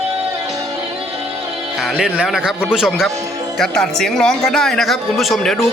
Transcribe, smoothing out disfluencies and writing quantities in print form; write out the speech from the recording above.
เล่นแล้วนะครับคุณผู้ชมครับ จะตัดเสียงร้องก็ได้นะครับ คุณผู้ชมเดี๋ยวดู